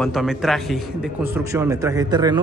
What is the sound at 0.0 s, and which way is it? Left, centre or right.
A man's voice, centre.